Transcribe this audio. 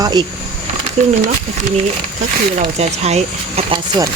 อีก ครึ่งหนึ่งเนาะเมื่อกี้นี้ก็คือเราจะใช้อัตราส่วน